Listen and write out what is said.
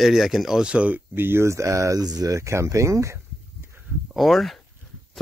Area can also be used as camping or.